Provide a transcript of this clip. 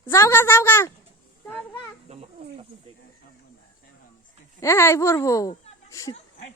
যাও গা, যাও গা। এ হ্যাঁ পড়বো।